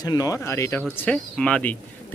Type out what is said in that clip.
নর আর এটা হচ্ছে মাদি।